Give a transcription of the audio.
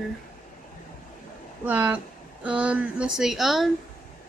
Like, let's see, on.